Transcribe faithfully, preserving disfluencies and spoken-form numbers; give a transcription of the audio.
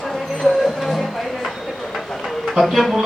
ಅತ್ಯಂತ.